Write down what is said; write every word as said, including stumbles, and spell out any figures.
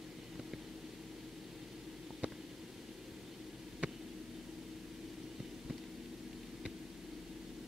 (no speech)